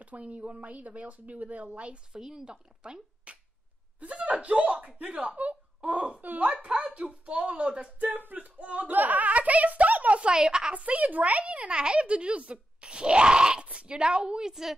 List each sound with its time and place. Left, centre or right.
0.0 s a child's voice: right
2.1 s a child's voice: centre
8.1 s speech: right
10.3 s a woman's voice: centre
10.7 s a child's voice: right
14.5 s a woman's voice: centre